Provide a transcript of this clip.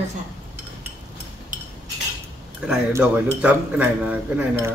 Cái này đâu phải nước chấm, cái này là.